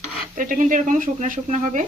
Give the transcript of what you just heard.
তো এটা কিন্তু এরকম শুকনো শুকনো হবে।